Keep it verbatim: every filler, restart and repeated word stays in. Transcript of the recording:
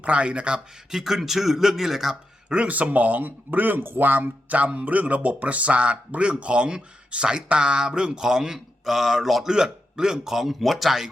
ไพรนะครับที่ขึ้นชื่อเรื่องนี้เลยครับ เรื่องสมองเรื่องความจำเรื่องระบบประสาท เรื่องของสายตาเรื่องของเออหลอดเลือด เรื่องของหัวใจ